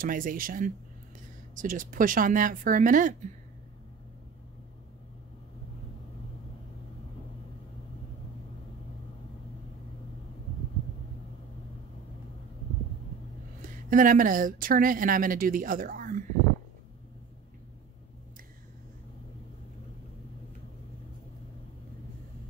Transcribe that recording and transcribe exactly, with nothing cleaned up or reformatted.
Customization. So just push on that for a minute. And then I'm gonna turn it and I'm gonna do the other arm.